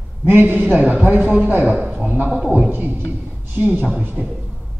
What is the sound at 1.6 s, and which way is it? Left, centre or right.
Speech, centre.